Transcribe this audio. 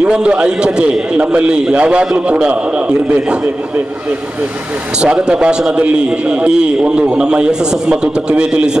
ಈ ಒಂದು ಐಕ್ಯತೆ ನಮ್ಮಲ್ಲಿ ಯಾವಾಗಲೂ ಕೂಡ ಇರಬೇಕು. ಸ್ವಾಗತ ಭಾಷಣದಲ್ಲಿ ಈ ಒಂದು ನಮ್ಮ SSF ಮತ್ತು ತಕ್ವಿಯತುಲ್.